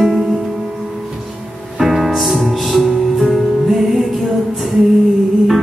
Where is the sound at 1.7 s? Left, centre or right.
Centre.